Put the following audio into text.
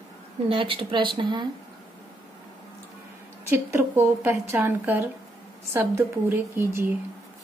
Next प्रश्न है, चित्र को पहचान कर शब्द पूरे कीजिए।